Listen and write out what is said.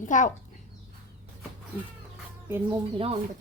กินข้าว เปลี่ยนมุมพี่น้อง.